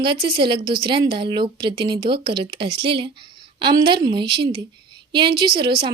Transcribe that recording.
संघाचे सलग दुसऱ्यांदा लोकप्रतिनिधित्व करत असलेल्या आमदार महेश शिंदे यांची सर्वसामान्य.